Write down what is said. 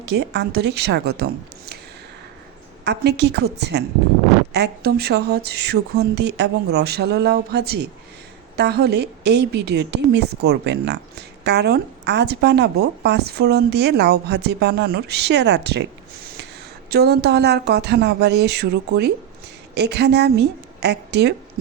আন্তরিক স্বাগতম। আপনি কি খুঁজছেন? একদম সহজ, সুগন্ধি এবং রসালো লাউ ভাজি? তাহলে এই ভিডিওটি মিস করবেন না, কারণ আজ বানাবো পাঁচফোড়ন দিয়ে লাউ ভাজি বানানোর সেরা ট্রিক। চলুন তাহলে আর কথা না বাড়িয়ে শুরু করি। এখানে আমি একটি